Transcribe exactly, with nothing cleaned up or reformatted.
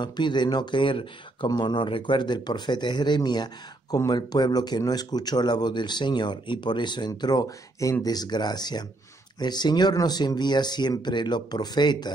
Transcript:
Nos pide no caer, como nos recuerda el profeta Jeremías, como el pueblo que no escuchó la voz del Señor y por eso entró en desgracia. El Señor nos envía siempre los profetas.